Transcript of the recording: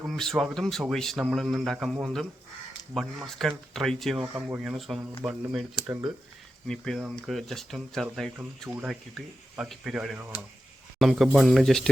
സ്വാഗതം. So guys, നമ്മൾ ഇന്ന് ഉണ്ടാക്കാൻ പോകുന്നത് ബൺ മസ്ക ട്രൈ ചെയ്ത് നോക്കാൻ പോവുകയാണ്. സോ നമ്മൾ ബണ്ണ് മേടിച്ചിട്ടുണ്ട്. ഇനിയിപ്പോൾ ഇത് നമുക്ക് ജസ്റ്റ് ഒന്ന് ചെറുതായിട്ടൊന്ന് ചൂടാക്കിയിട്ട് ബാക്കി പരിപാടികൾ തുടങ്ങാം. നമുക്ക് ബണ്ണ് ജസ്റ്റ്